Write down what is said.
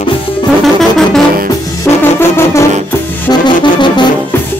(no speech)